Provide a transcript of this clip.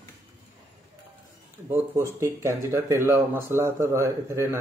ବହୁତ ପୌଷ୍ଟିକ କାଞ୍ଜିଟା, ତେଲ ମସଲା ତ ରହେ ଏଥିରେ।